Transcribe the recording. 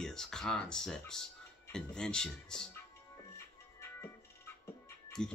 Concepts, inventions. You can